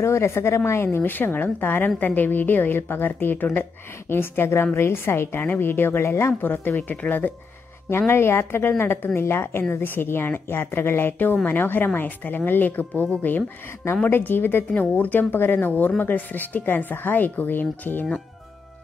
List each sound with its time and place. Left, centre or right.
0.0 s a woman's voice: left